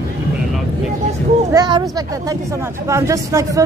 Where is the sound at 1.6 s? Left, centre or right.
Centre.